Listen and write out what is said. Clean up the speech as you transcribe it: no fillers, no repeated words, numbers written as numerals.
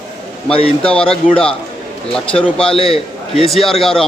మరి ఇంతవరకు కూడా 1,00,000 రూపాయలే కేసీఆర్ గారు.